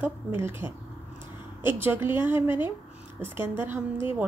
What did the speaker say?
Cup milk है। एक जग लिया है मैंने, उसके अंदर हमने।